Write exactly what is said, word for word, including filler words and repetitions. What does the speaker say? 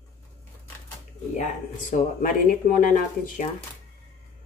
Yan. So, marinate muna natin siya.